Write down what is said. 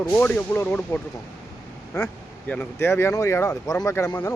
Road எவ்வளோ road போட்டிருக்கோம். எனக்கு தேவையான ஒரு இடம், அது புறம்போக்கு இடமா இருந்தாலும்.